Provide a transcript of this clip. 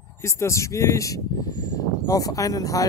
Ist das schwierig, auf 1,5